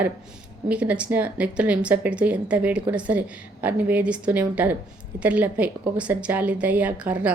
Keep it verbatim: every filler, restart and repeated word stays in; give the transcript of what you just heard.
మీకు నచ్చిన వ్యక్తులను హింస పెడుతూ ఎంత వేడుకున్నా సరే వారిని వేధిస్తూనే ఉంటారు. ఇతరులపై ఒక్కొక్కసారి జాలి, దయ, కరుణ.